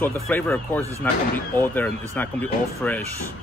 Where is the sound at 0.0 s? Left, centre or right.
Centre.